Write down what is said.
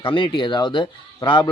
Community ஏதாவது problem.